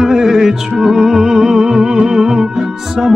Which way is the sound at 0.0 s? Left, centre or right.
Centre.